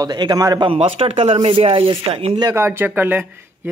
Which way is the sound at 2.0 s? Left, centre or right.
Right.